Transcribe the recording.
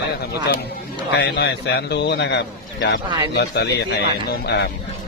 ท่านผู้ชมไก่น้อยแสนรู้นะครับจับลอตเตอรี่ให้หนุ่มอาม